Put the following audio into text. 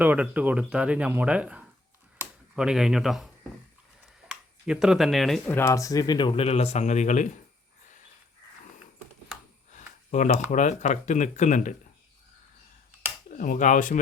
ഇവിടെ ഇട്ട് കൊടുത്താൽ നമ്മുടെ പണി കഴിഞ്ഞു കേട്ടോ. ഇത്ര തന്നെയാണ് ഒരു RCCBന്റെ ഉള്ളിലുള്ള സംഗതികൾ. ഇപ്പോൾ കണ്ടോ, ഇവിടെ കറക്റ്റ് നിൽക്കുന്നുണ്ട്. നമുക്ക് ആവശ്യം.